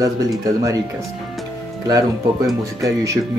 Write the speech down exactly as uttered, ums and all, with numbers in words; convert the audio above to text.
Las velitas maricas. Claro, un poco de música de You Shook Me.